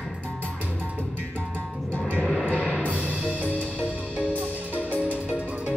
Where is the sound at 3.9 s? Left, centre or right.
Right.